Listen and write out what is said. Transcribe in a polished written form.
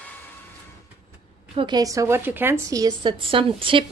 Okay, so what you can see is that some tip